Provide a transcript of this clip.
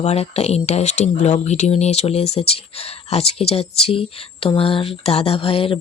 আবার একটা interesting blog video নিয়ে চলে এসেছি। আজকে যাচ্ছি তোমার দাদা ভাইয়ের।